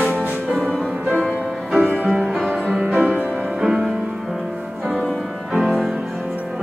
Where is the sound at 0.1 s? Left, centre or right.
Right.